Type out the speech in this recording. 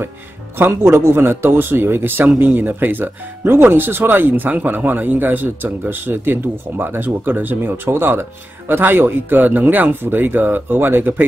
髋部的部分呢，都是有一个香槟银的配色。如果你是抽到隐藏款的话呢，应该是整个是电镀红吧，但是我个人是没有抽到的。而它有一个能量符的一个额外的一个配。